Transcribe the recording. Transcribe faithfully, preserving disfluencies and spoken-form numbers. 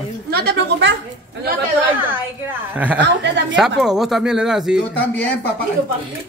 No te preocupes, yo te doy. Ay, gracias. Ah, usted también. Sapo, vos también le das, sí. Yo también, papá.